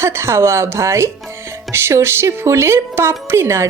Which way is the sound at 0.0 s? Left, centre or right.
Right.